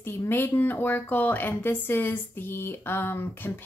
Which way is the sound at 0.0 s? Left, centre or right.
Left.